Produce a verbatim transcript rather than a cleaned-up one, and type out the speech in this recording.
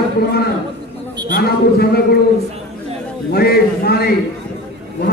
त्याचप्रमाणे खानापूर संघाकडून महेश माने.